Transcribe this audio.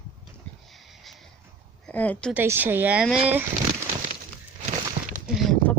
Tutaj siejemy.